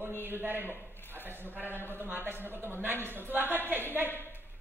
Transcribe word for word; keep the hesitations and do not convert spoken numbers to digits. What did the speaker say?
こにいる誰も私の体のことも私のことも何一つ分かっちゃいない。